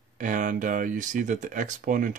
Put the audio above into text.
And you see that the exponent